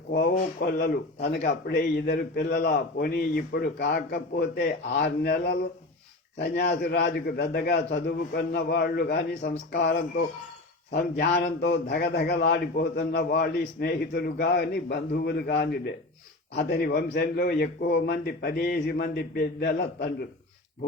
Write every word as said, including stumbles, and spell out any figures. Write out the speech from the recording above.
కోకొల్లలు. తనకు అప్పుడే ఇద్దరు పిల్లల, పోనీ ఇప్పుడు కాకపోతే ఆరు నెలలు. సన్యాసిరాజుకు పెద్దగా చదువుకున్న వాళ్ళు కానీ సంస్కారంతో సంధ్యానంతో ధగధగలాడిపోతున్న వాళ్ళు స్నేహితులు కానీ బంధువులు కానీ లేరు. అతని వంశంలో ఎక్కువ మంది పదేసి మంది బిడ్డల తండ్రులు.